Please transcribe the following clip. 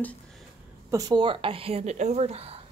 Before I hand it over to her.